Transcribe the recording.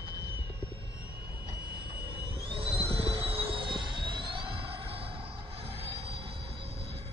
(no speech)